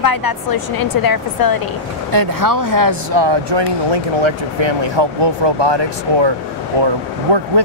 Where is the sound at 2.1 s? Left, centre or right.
Right.